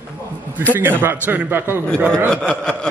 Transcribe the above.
Be thinking about turning back home and going home.